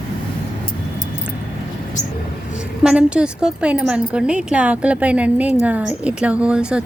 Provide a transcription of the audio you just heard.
మనం చూసుకోకపోయినాం అనుకోండి, ఇట్లా ఆకుల పైన అన్నీ ఇంకా ఇట్లా హోల్స్.